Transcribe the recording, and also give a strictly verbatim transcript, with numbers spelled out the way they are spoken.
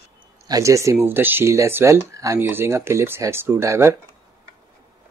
I'll just remove the shield as well. I'm using a Phillips head screwdriver.